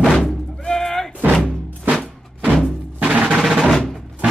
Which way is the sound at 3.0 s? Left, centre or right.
Right.